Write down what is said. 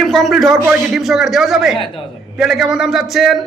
ডিম কমপ্লিট হওয়ার পরে কি ডিম সহকারে দেওয়া যাবে? হ্যাঁ, দেওয়া যাবে। পেয়ারটা কেমন দাম যাচ্ছেন?